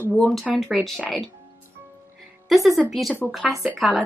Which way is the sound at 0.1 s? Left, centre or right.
Centre.